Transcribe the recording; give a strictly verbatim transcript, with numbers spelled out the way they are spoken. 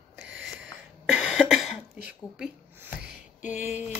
Desculpe. E...